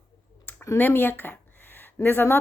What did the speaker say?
Не м'яке, не занадто.